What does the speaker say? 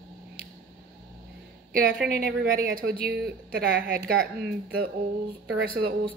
Good afternoon, everybody. I told you that I had gotten the oils, the rest of the oils.